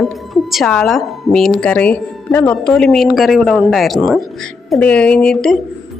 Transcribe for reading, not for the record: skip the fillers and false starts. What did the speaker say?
ചാള മീൻ കറി, പിന്നെ നൊത്തോലി മീൻ കറി ഇവിടെ ഉണ്ടായിരുന്നു. അത് കഴിഞ്ഞിട്ട്.